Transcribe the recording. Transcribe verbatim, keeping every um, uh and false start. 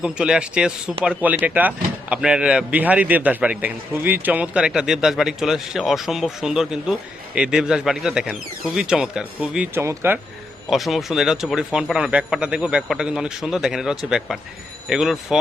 এরকম চলে আসছে সুপার কোয়ালিটি একটা আপনার বিহারি দেবদাস বাটিক। দেখেন, খুবই চমৎকার একটা দেবদাস বাটিক চলে আসছে, অসম্ভব সুন্দর কিন্তু এই দেবদাস বাটিকটা। দেখেন, খুবই চমৎকার, খুবই চমৎকার, অসম্ভব সুন্দর। এটা হচ্ছে body front part. আমরা ব্যাক পার্টটা দেখবো, ব্যাক পার্টটা কিন্তু অনেক সুন্দর। দেখেন, এটা হচ্ছে ব্যাক পার্ট। এগুলোর।